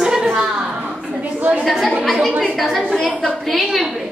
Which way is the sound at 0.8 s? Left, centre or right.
Right.